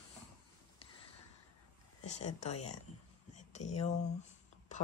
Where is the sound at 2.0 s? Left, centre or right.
Centre.